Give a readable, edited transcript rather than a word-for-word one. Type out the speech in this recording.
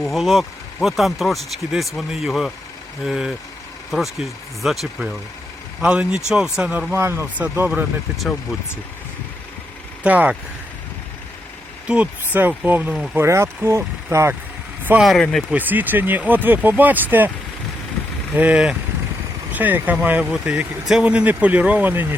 Уголок. От там трошечки десь вони його трошки зачепили. Але нічого, все нормально, все добре, не тече в будці. Так. Тут все в повному порядку. Так, фари не посічені. От ви побачите, ще яка має бути. Це вони не поліровані.